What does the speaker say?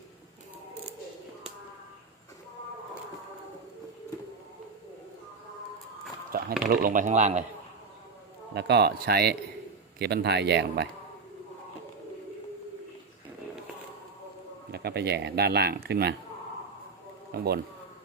เจาะให้ทะลุลงไปข้างล่างเลย แล้วก็ใช้ cable tie แหย่ลงไป แล้วก็ไปแหย่ด้านล่างขึ้นมา ข้างบน